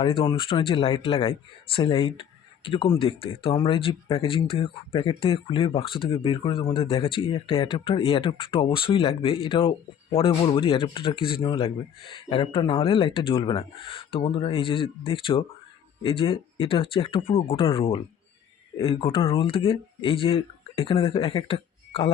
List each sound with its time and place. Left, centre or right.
0.0 s speech: centre